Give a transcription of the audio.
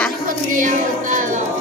คนเดียวตลอด